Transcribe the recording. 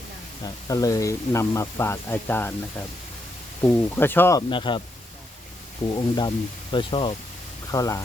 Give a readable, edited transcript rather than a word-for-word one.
ก็เลยนำมาฝากอาจารย์นะครับ ปู่ก็ชอบนะครับ ปู่องค์ดำก็ชอบข้าวหลาม